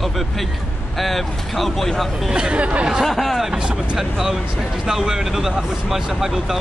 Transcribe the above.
Of a pink cowboy hat for them. Time sum of £10. He's now wearing another hat which he managed to haggle down.